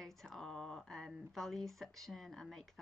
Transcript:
Go to our values section and make